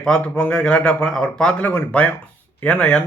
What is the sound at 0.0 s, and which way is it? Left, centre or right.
Speech, centre.